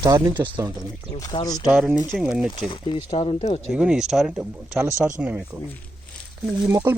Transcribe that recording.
Star నుంచి వస్తూ ఉంటుంది మీకు. స్టార్. స్టార్ నుంచి ఇంక అన్ని వచ్చేది. ఇది స్టార్ ఉంటే వచ్చింది. ఇగో ఈ స్టార్ అంటే చాలా స్టార్స్ ఉన్నాయి మీకు. కానీ ఈ మొక్కలు.